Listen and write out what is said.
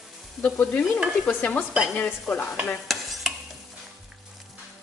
Dopo 2 minuti possiamo spegnere e scolarle.